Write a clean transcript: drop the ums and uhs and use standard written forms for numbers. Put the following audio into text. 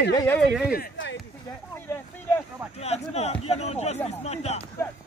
Hey, hey, hey, hey. See there, see there, see there. Tackle the ball, tackle the ball. Yeah, man. See there.